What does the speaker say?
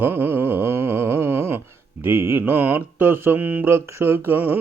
దీనార్త సంరక్షక.